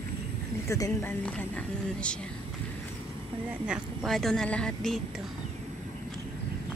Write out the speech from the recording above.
Dito din banda na ano na siya. Wala na, okupado na lahat dito.